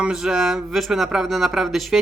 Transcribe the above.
Że wyszły naprawdę, naprawdę świetnie.